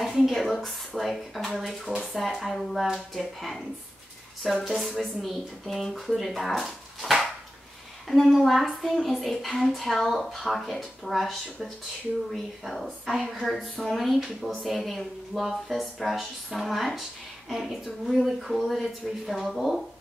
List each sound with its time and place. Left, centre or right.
0.0 s a woman's voice: centre